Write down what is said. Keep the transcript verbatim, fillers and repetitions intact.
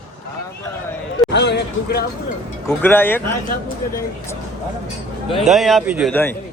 હાલો, એક ઘૂઘરા આપું ને. ઘૂઘરા એક. છાશ આપું કે દહીં? દહીં આપી દો, દહીં.